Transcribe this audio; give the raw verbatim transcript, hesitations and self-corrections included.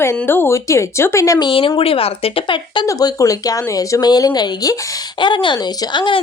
വെന്തു ഊറ്റി വെച്ചു. പിന്നെ മീനും കൂടി വറുത്തിട്ട് പെട്ടെന്ന് പോയി കുളിക്കാമെന്ന് വിചാരിച്ചു. മേലും കഴുകി ഇറങ്ങാമെന്ന് വിചാരിച്ചു. അങ്ങനെ.